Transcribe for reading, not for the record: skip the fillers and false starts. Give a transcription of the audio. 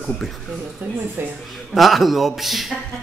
Preocupe. Yo estoy muy fea. Ah, no. Psh.